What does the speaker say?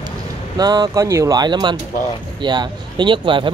Nó có nhiều loại lắm anh. Dạ. Thứ nhất về phải.